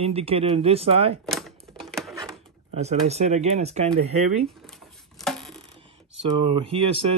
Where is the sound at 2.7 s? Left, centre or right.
Centre.